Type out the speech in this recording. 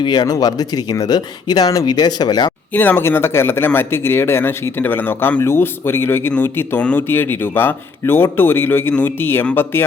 രൂപയാണ് വർദ്ധിച്ചിരിക്കുന്നത്. ഇതാണ് വിദേശ വില. ഇനി നമുക്ക് ഇന്നത്തെ കേരളത്തിലെ മറ്റ് ഗ്രേഡ് ഇനം ഷീറ്റിന്റെ വില നോക്കാം. ലൂസ് ഒരു കിലോയ്ക്ക് 197 രൂപ, ലോട്ട് ഒരു കിലോയ്ക്ക് 186.